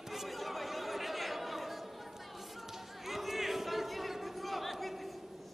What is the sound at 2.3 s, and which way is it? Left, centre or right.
Crowd, centre.